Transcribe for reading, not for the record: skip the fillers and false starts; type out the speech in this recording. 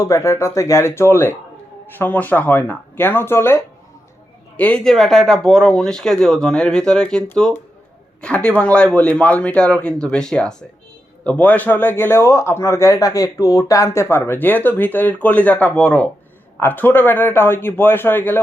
ব্যাটারিটাতে গাড়ি চলে, সমস্যা হয় না। কেন চলে? এই যে ব্যাটারিটা বড় 19 কেজি ওজন, এর ভিতরে কিন্তু খাঁটি বাংলায় বলি মাল মিটারও কিন্তু বেশি আছে। তো বয়স হলে গেলেও আপনার গাড়িটাকে একটু টানতে পারবে, যেহেতু ভিতরের কলিজাটা বড়। আর ছোট ব্যাটারিটা হয় কি, বয়স হয়ে গেলে।